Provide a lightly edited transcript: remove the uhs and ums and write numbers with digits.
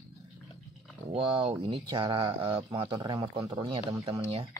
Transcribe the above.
Wow, ini cara pengaturan remote controlnya teman-teman ya.